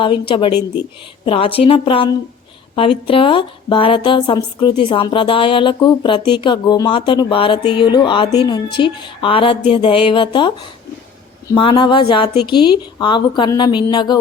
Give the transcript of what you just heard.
భావించబడింది. ప్రాచీన పవిత్ర భారత సంస్కృతి సాంప్రదాయాలకు ప్రతీక గోమాతను భారతీయులు ఆది నుంచి ఆరాధ్య దేవత. మానవ జాతికి ఆవు కన్నా మిన్నగా.